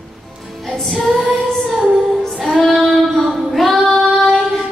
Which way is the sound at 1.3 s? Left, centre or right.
Right.